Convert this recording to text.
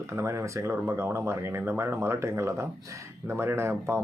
அந்த மாதிரியான விஷயங்களை ரொம்ப கவனமாக இருங்க. இந்த மாதிரியான மழை டைங்களில் தான் இந்த மாதிரியான.